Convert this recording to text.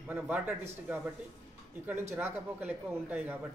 మనం border district కాబట్టి ఇక్కడ నుంచి రాకపోకలు ఎక్కువ ఉంటాయి కాబట్టి.